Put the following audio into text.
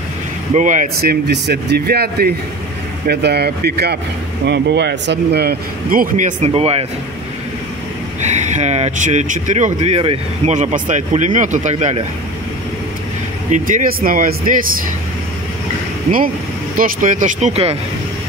Бывает 79-й, это пикап, бывает двухместный, бывает четырехдверный, можно поставить пулемет и так далее. Интересного здесь, ну, то, что эта штука